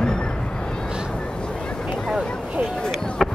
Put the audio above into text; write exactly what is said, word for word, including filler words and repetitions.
并还有配乐。